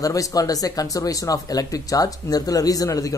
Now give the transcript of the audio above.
Otherwise called as a conservation of electric charge. இந்த இடத்துல reason எழுதிக்கணும்.